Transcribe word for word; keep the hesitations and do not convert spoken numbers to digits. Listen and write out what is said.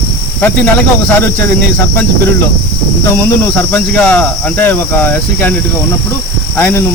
ప్రతి నెలకి ఒకసారి వచ్చేది నీ సర్పంచ్ పీరియడ్లో. ఇంతకుముందు నువ్వు సర్పంచ్గా, అంటే ఒక ఎస్సీ క్యాండిడేట్గా ఉన్నప్పుడు ఆయన.